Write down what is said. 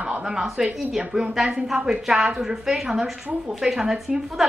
毛的嘛，所以一点不用担心它会扎，就是非常的舒服，非常的亲肤的。